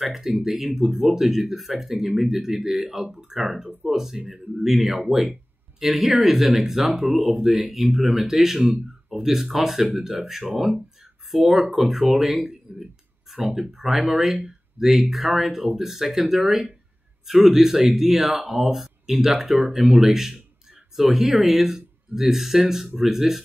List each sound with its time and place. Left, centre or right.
0.0 s speech: centre
0.7 s speech: centre
3.0 s speech: right